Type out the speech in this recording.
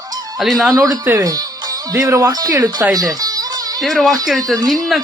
ಅಲ್ಲಿ ನಾವು ನೋಡುತ್ತೇವೆ, ದೇವರ ವಾಕ್ಯ ಹೇಳುತ್ತಾ ಇದೆ, ದೇವರ ವಾಕ್ಯ ಹೇಳುತ್ತದೆ, ನಿನ್ನ.